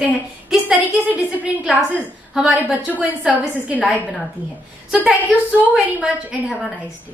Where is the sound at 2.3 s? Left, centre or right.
Centre.